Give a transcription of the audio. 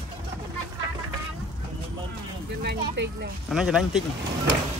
ចំណេញតិចហ្នឹង អានេះចំណេញតិច។